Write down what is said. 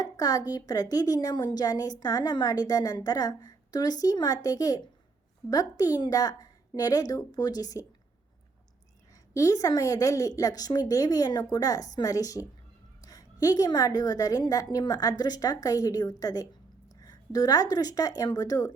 ಅದಕ್ಕಾಗಿ ಪ್ರತಿದಿನ ಮುಂಜಾನೆ ಸ್ನಾನ ಮಾಡಿದ ನಂತರ ತುಳಸಿ ಮಾತೆಗೆ ಭಕ್ತಿಯಿಂದ ನೆರೆದು ಪೂಜಿಸಿ. ಈ ಸಮಯದಲ್ಲಿ ಲಕ್ಷ್ಮೀ ದೇವಿಯನ್ನು ಕೂಡ ಸ್ಮರಿಸಿ. ಹೀಗೆ ಮಾಡುವುದರಿಂದ ನಿಮ್ಮ ಅದೃಷ್ಟ ಕೈ ಹಿಡಿಯುತ್ತದೆ. ದುರಾದೃಷ್ಟ ಎಂಬುದು.